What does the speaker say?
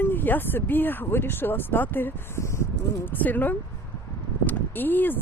Я собі вирішила стати сильною. І